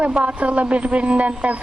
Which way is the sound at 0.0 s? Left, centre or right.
Right.